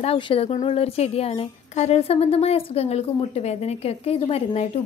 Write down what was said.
ഔഷധ ഗുണമുള്ള ഒരു ചെടിയാണ്. കരൾ സംബന്ധമായ അസുഖങ്ങൾക്കും മുട്ടുവേദനയ്ക്കൊക്കെ ഇത് മരുന്നായിട്ട്.